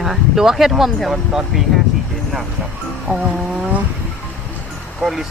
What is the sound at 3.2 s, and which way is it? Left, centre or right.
Vehicle, centre.